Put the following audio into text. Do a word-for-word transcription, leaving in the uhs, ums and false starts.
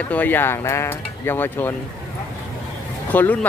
ตัวอย่างนะเยาวชน คนรุ่นใหม่